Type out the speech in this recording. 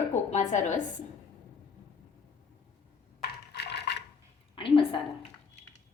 कोकमाचा रस आणि मसाला.